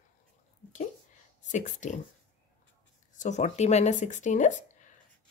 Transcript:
Okay, 16. So 40 minus 16 is